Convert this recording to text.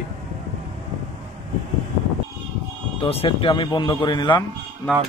তো সেটটি আমি বন্ধ করে নিলাম। নেওয়ার।